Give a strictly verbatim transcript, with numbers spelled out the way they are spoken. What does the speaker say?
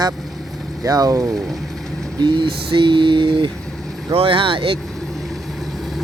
ครับ เจ้า ดี ซี ร้อยห้า เอ็กซ์.